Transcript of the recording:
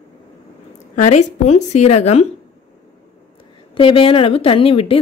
அரை ஸ்பூன் சீரகம், தேவையான அளவு தண்ணி விட்டு.